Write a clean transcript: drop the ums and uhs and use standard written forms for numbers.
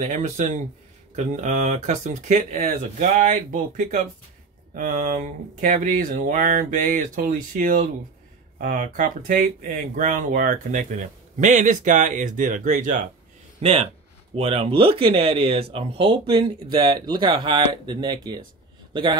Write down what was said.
The Emerson Custom kit as a guide. Both pickups, cavities, and wiring bay is totally shielded with copper tape and ground wire connecting them. Man, this guy did a great job. Now, what I'm looking at is I'm hoping that, look how high the neck is. Look how